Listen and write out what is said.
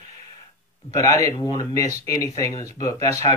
But I didn't want to miss anything in this book. That's how